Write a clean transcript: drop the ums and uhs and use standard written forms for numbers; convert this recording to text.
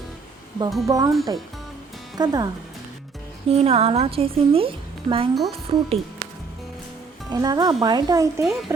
బహు బాగుంటాయి కదా. నేను అలా చేసింది మ్యాంగో ఫ్రూటీ. ఎలాగా బయట అయితే.